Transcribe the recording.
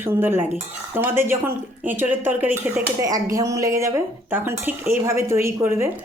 সুন্দর লাগে। তোমাদের যখন এঁচোড়ের তরকারি খেতে খেতে একঘেয়েমো লেগে যাবে, তখন ঠিক এইভাবে তৈরি করবে।